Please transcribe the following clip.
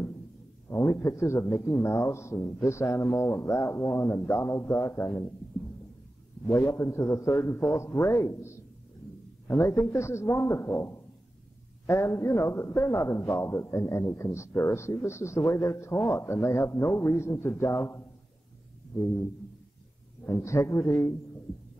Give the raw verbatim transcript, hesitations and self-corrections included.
Only pictures of Mickey Mouse and this animal and that one and Donald Duck, I mean, way up into the third and fourth grades. And they think this is wonderful. And, you know, they're not involved in any conspiracy. This is the way they're taught, and they have no reason to doubt the integrity.